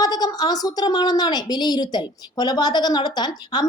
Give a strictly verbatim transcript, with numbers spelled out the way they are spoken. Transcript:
കൊലപാതകം ആസൂത്രിതമാണെന്നാണ് വിലയിരുത്തൽ. കൊലപാതകം നടത്താൻ.